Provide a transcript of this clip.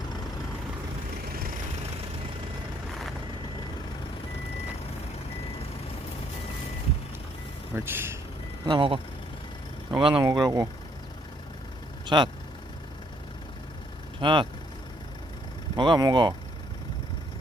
그렇지. 하나 먹어. 이거 하나 먹으라고. 잣. 잣. 먹어, 먹어.